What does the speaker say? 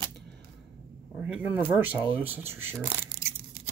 We're hitting them reverse holos, that's for sure.